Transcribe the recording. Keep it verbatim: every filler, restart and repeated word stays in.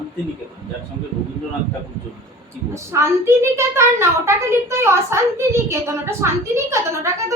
শান্তিনিকেতন, যার সঙ্গে রবীন্দ্রনাথ ঠাকুর জড়িত, কি বলবেন? শান্তিনিকেতন না, ওটাকে লিখতে হয় অশান্তি নিকেতন, ওটা শান্তিনিকেতন, ওটাকে।